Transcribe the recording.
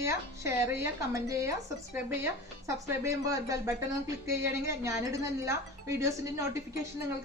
Share ചെയ്യുക, comment ചെയ്യുക, subscribe ചെയ്യുക. സബ്സ്ക്രൈബ് ചെയ്യുമ്പോൾ ബെൽ ബട്ടൺ ഒന്ന് ക്ലിക്ക് ചെയ്യുകയാണെങ്കിൽ ഞാനിടുന്ന എല്ലാ വീഡിയോസിന്റെ നോട്ടിഫിക്കേഷൻ നിങ്ങൾക്ക്.